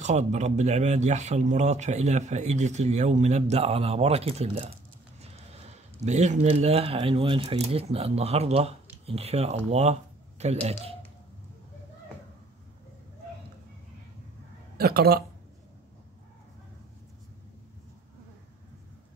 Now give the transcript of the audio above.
برب العباد يحصل مراد. فإلى فائدة اليوم نبدأ على بركة الله بإذن الله. عنوان فائدتنا النهاردة إن شاء الله كالآتي: اقرأ.